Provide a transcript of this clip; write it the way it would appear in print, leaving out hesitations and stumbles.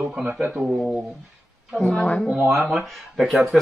Qu'on a fait au Mont-Ham, ouais. Fait que, en tout cas,